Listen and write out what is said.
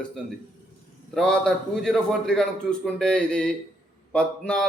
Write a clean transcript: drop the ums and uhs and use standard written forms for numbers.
వస్తుంది. తర్వాత 2043 కనుక చూసుకుంటే ఇది 14.